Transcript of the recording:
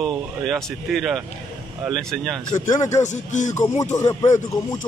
Asistir a la enseñanza. Que tiene que asistir con mucho respeto y con mucho